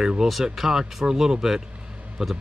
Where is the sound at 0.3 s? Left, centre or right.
Centre.